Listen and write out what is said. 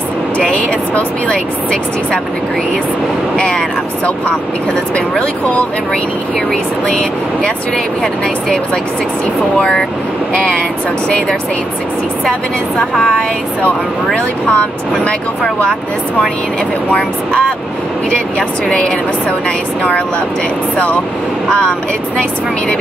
Day. It's supposed to be like 67 degrees, and I'm so pumped because it's been really cold and rainy here recently. Yesterday we had a nice day. It was like 64, and so today they're saying 67 is the high, so I'm really pumped. We might go for a walk this morning if it warms up. We did yesterday and it was so nice. Nora loved it. So it's nice for me to